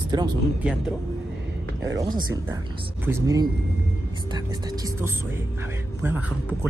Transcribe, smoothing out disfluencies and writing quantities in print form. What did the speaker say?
Estuviéramos en un teatro. A ver, vamos a sentarnos. Pues miren, está chistoso, ¿eh? A ver, voy a bajar un poco.